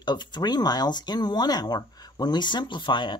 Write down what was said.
of 3 miles in 1 hour when we simplify it.